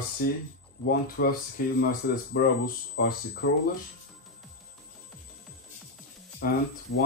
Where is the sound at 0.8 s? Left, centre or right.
Left.